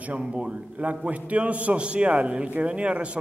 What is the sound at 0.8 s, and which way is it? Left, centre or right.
A man's voice, right.